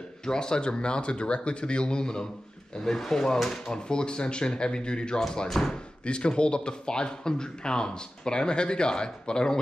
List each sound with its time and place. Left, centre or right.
0.2 s speech: left
5.5 s speech: centre
6.0 s speech: left